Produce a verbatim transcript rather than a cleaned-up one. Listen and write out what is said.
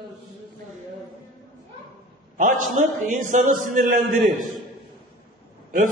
Açlık insanı sinirlendirir.